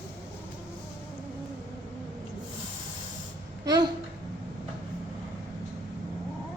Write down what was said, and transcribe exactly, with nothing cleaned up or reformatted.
Hmm.